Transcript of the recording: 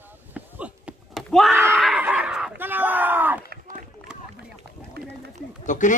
तो।